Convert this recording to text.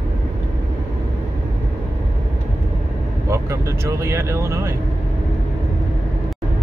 Welcome to Joliet, Illinois.